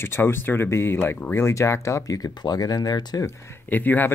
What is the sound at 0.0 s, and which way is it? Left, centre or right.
Speech, left.